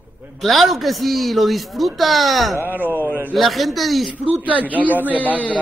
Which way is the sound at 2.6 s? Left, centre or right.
Right.